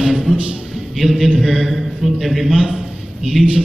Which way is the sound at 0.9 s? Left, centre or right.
Centre.